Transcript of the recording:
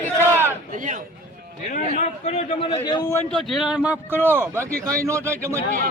ધિરાણ માફ કરો, તમારે દેવું હોય ને તો ધિરાણ માફ કરો, બાકી કઈ ન થાય તમારી.